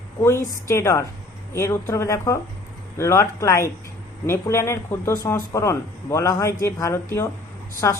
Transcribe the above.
কুইস্টেডর। এর উত্তর হবে দেখো লর্ড ক্লাইভ। নেপোলিয়নের ক্ষুদ্র সংস্করণ বলা হয় যে ভারতীয় শাসক।